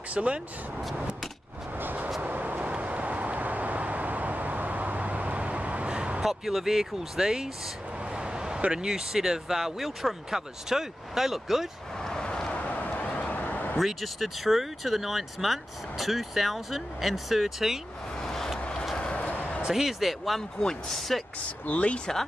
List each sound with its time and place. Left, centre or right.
0.1 s speech: right
1.8 s vehicle: right
6.2 s speech: centre
8.1 s a sound: centre
8.7 s speech: centre
12.0 s vehicle: centre
12.6 s vehicle: left
13.7 s speech: centre
18.2 s vehicle: centre
18.6 s a sound: centre
19.7 s speech: centre
21.6 s speech: left